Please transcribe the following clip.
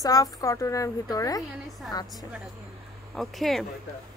Soft কটনের ভিতরে আছে। ওকে।